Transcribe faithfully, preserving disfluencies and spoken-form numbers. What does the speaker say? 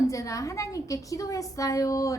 언제나 하나님께 기도했어요.